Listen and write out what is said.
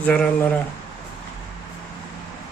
Zararlara.